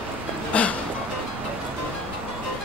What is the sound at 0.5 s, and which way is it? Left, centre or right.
Music, left.